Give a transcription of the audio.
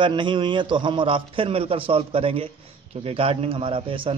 अगर नहीं हुई है तो हम और आप फिर मिलकर सॉल्व करेंगे, क्योंकि गार्डनिंग हमारा पैशन।